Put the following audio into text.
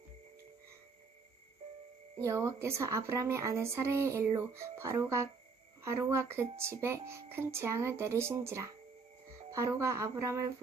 여호와께서 아브람의 아내 사래의 일로 바로와 그 집에 큰 재앙을 내리신지라. 바로가 아브람을